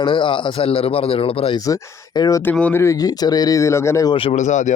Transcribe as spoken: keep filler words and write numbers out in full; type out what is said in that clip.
ആ സെല്ലർ പറഞ്ഞിട്ടുള്ള പ്രൈസ്. എഴുപത്തി മൂന്ന് രൂപയ്ക്ക് ചെറിയ രീതിയിലൊക്കെ നെഗോഷ്യബിൾ സാധ്യത.